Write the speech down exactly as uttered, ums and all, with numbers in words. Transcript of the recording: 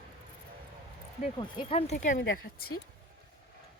দেখুন, এখান থেকে আমি দেখাচ্ছি।